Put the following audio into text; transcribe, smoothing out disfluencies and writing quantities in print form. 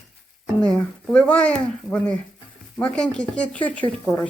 Не впливає, вони м'якенькі, чуть-чуть корочки.